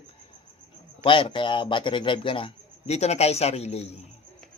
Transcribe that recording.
Wire, kaya battery drive ka na. Dito na tayo sa relay.